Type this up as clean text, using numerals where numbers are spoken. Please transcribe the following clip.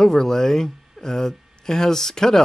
Overlay, it has cutout.